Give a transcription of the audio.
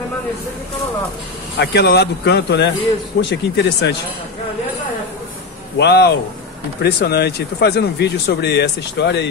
Aquela lá do canto, né? Isso. Poxa, que interessante. Aquela ali é da época. Uau, impressionante. Estou fazendo um vídeo sobre essa história e